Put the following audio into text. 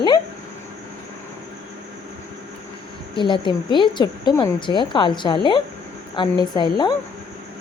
ఇలా తింపి చుట్టూ మంచిగా కాల్చాలి అన్ని సైడ్ల.